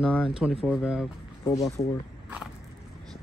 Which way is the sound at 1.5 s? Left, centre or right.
Centre.